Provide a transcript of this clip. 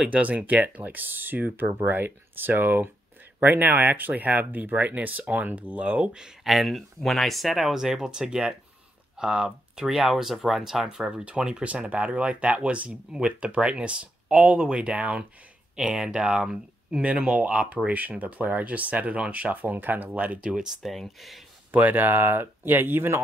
It doesn't get like super bright. So right now I actually have the brightness on low, and when I said I was able to get 3 hours of runtime for every 20% of battery life, that was with the brightness all the way down and minimal operation of the player. I just set it on shuffle and kind of let it do its thing. But yeah, even